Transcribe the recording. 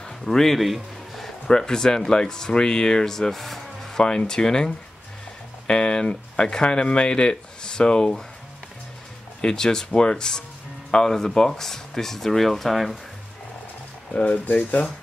Really represent like 3 years of fine tuning, and I kind of made it so it just works out of the box. This is the real-time data.